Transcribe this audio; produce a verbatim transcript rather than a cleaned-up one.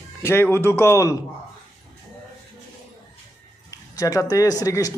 সেই উদুকল, যেটাতে শ্রীকৃষ্ণ।